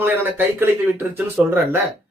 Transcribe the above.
கை கழுவி விட்டுருச்சுன்னு சொல்றல்ல.